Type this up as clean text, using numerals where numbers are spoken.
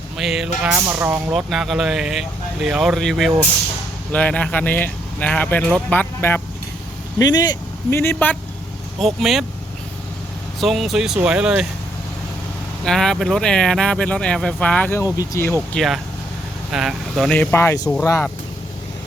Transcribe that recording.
มีลูกค้ามาลองรถนะก็เลยเดี๋ยวรีวิว เลยนะคันนี้นะฮะเป็นรถบัสแบบ มินิมินิบัส 6 เมตร ทรงสวยๆเลย นะฮะเป็นรถแอร์นะเป็นรถแอร์ไฟฟ้าเครื่อง OPG 6 เกียร์ นะฮะตัวนี้ป้ายสุราษฎร์